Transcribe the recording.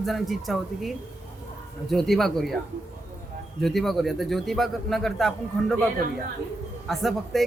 जणांची इच्छा होती की ज्योतिबा करूया, ज्योतिबा करूया. तर ज्योतिबा न करता आपण खंडोबा करूया, असं फक्त एक.